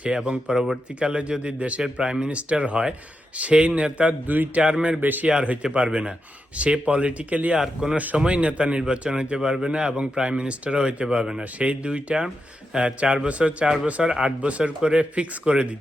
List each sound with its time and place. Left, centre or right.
0.0 s speech: right
1.8 s speech: right
4.9 s a man's voice: right
5.3 s speech: right
8.2 s speech: right
11.6 s speech: right
14.0 s speech: centre